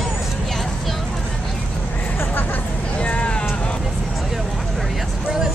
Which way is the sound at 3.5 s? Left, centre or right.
Left.